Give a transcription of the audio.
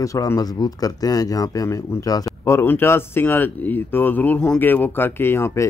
थोड़ा मजबूत करते हैं जहाँ पे हमें 49 और 49 सिग्नल तो ज़रूर होंगे, वो करके यहाँ पे।